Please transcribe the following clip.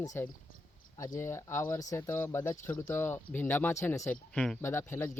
સાહેબ, આજે આ વર્ષે તો બધા જ ખેડૂતો ભીંડામાં છે ને સાહેબ, બધા ફેલ જ.